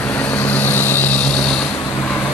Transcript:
(no speech)